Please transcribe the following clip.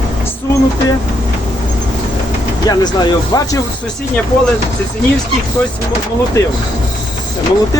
Сунути. Я не знаю, бачив сусіднє поле Цицинівський хтось молотив. Молотив.